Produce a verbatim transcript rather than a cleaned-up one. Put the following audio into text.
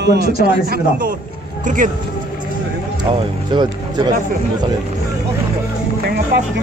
분 추첨하겠습니다. 그렇게 아, 제가 제가 못 살렸네.